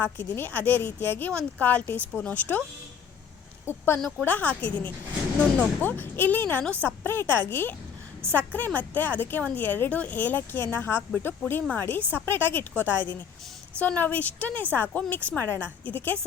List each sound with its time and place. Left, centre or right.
0.0 s a woman's voice: left
1.3 s a woman's voice: centre
3.7 s speech: left
4.2 s a woman's voice: left
6.8 s a woman's voice: left